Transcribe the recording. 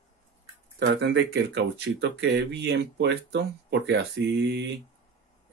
Traten de que el cauchito quede bien puesto, porque así.